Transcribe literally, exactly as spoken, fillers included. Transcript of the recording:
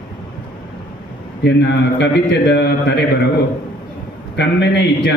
ಎನ್ನ ಕವಿತೆದ ತರೆ ಬರವು ಕಮ್ಮೆನೆ ಇಜ್ಜ.